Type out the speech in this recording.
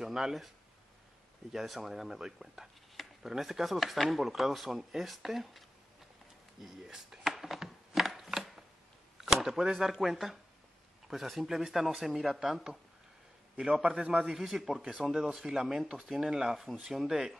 Y ya de esa manera me doy cuenta. Pero en este caso los que están involucrados son este y este. Como te puedes dar cuenta, pues a simple vista no se mira tanto. Y luego aparte es más difícil porque son de dos filamentos, tienen la función de